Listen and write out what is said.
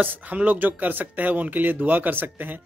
बस हम लोग जो कर सकते हैं वो उनके लिए दुआ कर सकते हैं।